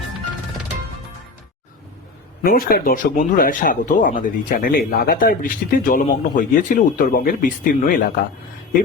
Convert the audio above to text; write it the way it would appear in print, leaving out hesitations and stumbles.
নমস্কার দর্শক বন্ধুরা, স্বাগত আমাদের এই চ্যানেলে। লাগাতার বৃষ্টিতে জলমগ্ন হয়ে গিয়েছিল উত্তরবঙ্গের বিস্তীর্ণ এলাকা।